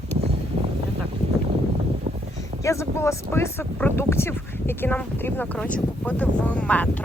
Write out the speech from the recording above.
Я так. Я забула список продуктів, які нам потрібно, коротше, купити в Метро.